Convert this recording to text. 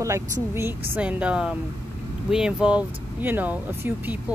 Like 2 weeks, and we involved, you know, a few people.